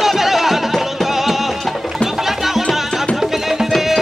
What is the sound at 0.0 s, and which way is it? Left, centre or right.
Music, centre.